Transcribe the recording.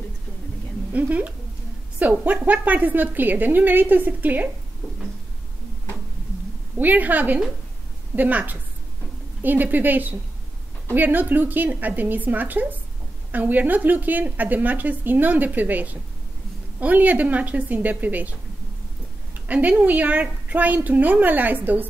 Explain it again. Mm-hmm. So what part is not clear? The numerator, is it clear? We are having the matches in deprivation. We are not looking at the mismatches, and we are not looking at the matches in non-deprivation, only at the matches in deprivation. And then we are trying to normalize those